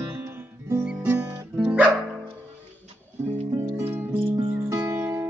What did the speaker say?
(no speech)